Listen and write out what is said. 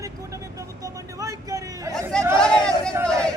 కూటమి ప్రభుత్వం అండి వైఖరి.